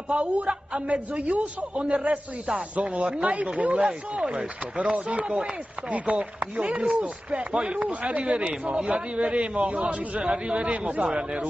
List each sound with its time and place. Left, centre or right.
0.1 s a man's voice: right
4.9 s a man's voice: right
8.7 s speech: right
9.2 s a man's voice: right